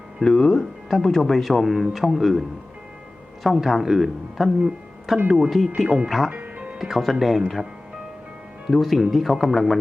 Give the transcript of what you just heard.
หรือท่านผู้ชมไปชมช่องอื่น ช่องทางอื่น ท่านดูที่องค์พระที่เขาแสดงครับ ดูสิ่งที่เขากำลังบรร